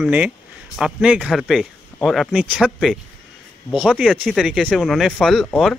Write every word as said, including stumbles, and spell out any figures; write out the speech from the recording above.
ने अपने घर पे और अपनी छत पे बहुत ही अच्छी तरीके से उन्होंने फल और।